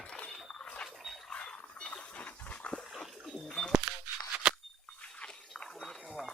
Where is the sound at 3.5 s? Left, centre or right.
Centre.